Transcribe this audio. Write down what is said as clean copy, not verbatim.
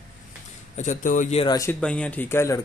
अच्छा, तो ये राशिद भाई हैं, ठीक है, लड़का।